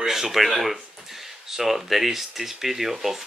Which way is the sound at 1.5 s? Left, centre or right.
Centre.